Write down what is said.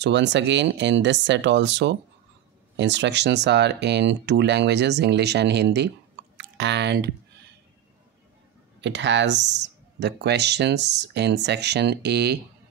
So once again, in this set also, instructions are in two languages, English and Hindi, and it has the questions in section A.